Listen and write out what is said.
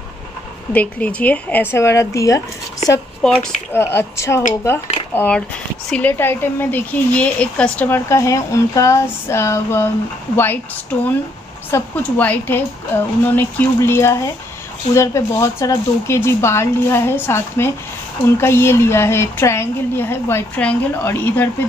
देख लीजिए ऐसा वाला दिया, सब पॉट्स अच्छा होगा। और सिलेट आइटम में देखिए ये एक कस्टमर का है, उनका वाइट स्टोन सब कुछ वाइट है, उन्होंने क्यूब लिया है, उधर पे बहुत सारा 2 kg बार लिया है, साथ में उनका ये लिया है ट्रायंगल लिया है, वाइट ट्रायंगल। और इधर पे।